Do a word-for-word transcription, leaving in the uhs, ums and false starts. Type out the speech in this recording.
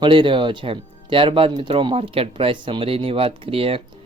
મળી રહ્યો છે. ત્યારબાદ મિત્રો, માર્કેટ પ્રાઇસ સમરીની વાત કરીએ.